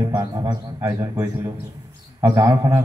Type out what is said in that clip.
প্ৰাৰ্থনা সভা আয়োজন কৰিছিলোঁ আৰু গাঁৱৰ।